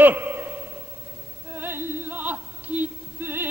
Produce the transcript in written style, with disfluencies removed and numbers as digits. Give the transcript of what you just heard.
Ella chi te.